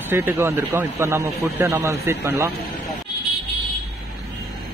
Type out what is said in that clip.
ஸ்ட்ரீட்டுக்கு வந்திருக்கோம். இப்போ நம்ம ஃபுட்டை நம்ம விசிட் பண்ணலாம்.